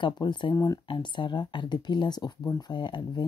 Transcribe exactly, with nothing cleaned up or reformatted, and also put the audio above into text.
couple Simon and Sarah are the pillars of Bonfire Adventure.